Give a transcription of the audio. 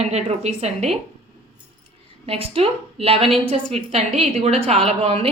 100 rupees అండి. Next 11 inches width అండి. ఇది కూడా చాలా బాగుంది.